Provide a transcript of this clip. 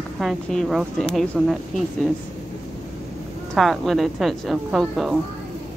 Crunchy roasted hazelnut pieces topped with a touch of cocoa.